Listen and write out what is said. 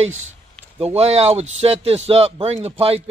The way I would set this up, bring the pipe